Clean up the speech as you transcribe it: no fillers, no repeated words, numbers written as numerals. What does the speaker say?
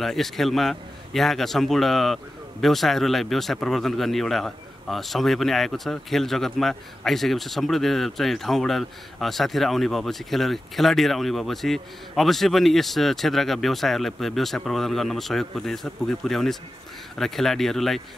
र yes खेलमा यहाँका सम्पूर्ण व्यवसायहरूलाई व्यवसाय प्रवर्धन गर्ने एउटा समय पनि आएको छ। खेल जगतमा आइसकेपछि सम्पूर्ण चाहिँ ठाउँबाट साथीहरू आउने भएपछि, खेलाडीहरू आउने भएपछि अवश्य पनि यस क्षेत्रका व्यवसायहरूलाई व्यवसाय प्रवर्धन गर्नमा सहयोग पुर्नेछ, पुर्याउनेछ र खेलाडीहरूलाई।